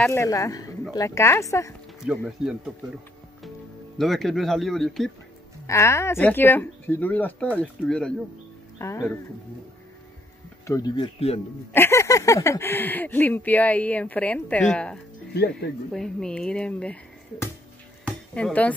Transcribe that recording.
La casa. Yo me siento, pero no ves que no he salido de aquí, pues. Ah, sí, aquí veo. Si no hubiera estado, ya estuviera yo. Ah. Pero como estoy divirtiéndome. Limpió ahí enfrente, sí, va. Sí, ahí tengo. Pues miren, ve. Entonces.